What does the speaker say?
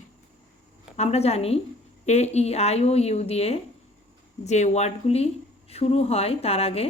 আমরা জানি AEIOU দিয়ে যে ওয়ার্ডগুলি শুরু হয় তার আগে।